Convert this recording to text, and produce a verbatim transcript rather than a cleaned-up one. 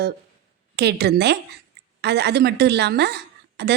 கேட்டிருந்தேன். அது அது மட்டும் இல்லாமல்.